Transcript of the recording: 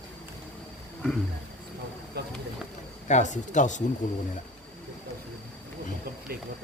90 90 กูรู้นี่แหละ กับเลข